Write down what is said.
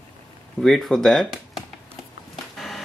Wait for that.